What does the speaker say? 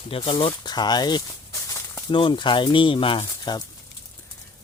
เดี๋ยวก็รถขาย โน่นขายนี่มาครับ